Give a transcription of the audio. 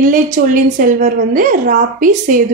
இல்லை சொல்லின் செல்வர் வந்து ராபி சேது.